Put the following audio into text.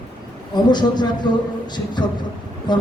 অবসরপ্রাপ্ত শিক্ষক।